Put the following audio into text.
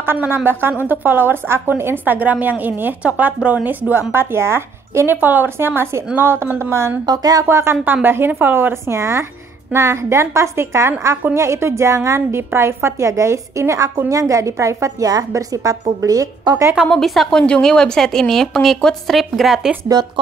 Akan menambahkan untuk followers akun Instagram yang ini, Coklat Brownies 24 ya. Ini followersnya masih 0 teman-teman. Oke, aku akan tambahin followersnya. Nah, dan pastikan akunnya itu jangan di private ya guys. Ini akunnya nggak di private ya, bersifat publik. Oke, kamu bisa kunjungi website ini, pengikutstripgratis.com.